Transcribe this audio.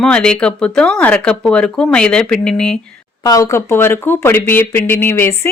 అదే కప్పుతో అరకప్పు వరకు మైదా పిండిని, పావు కప్పు వరకు పొడి బియ్య పిండిని వేసి.